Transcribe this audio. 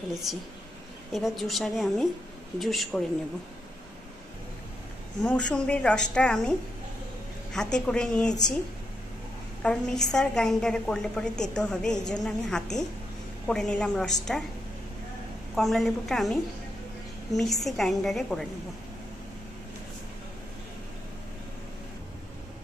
ফেলেছি। এবার জুসারে আমি জুস করে নেব। মৌসুম্বির রসটা আমি হাতে করে নিয়েছি, কারণ মিক্সার গ্রাইন্ডারে করলে পরে তেতো হবে, এই জন্য আমি হাতে করে নিলাম রসটা। কমলা লেবুটা আমি মিক্সি গ্রাইন্ডারে করে নেব।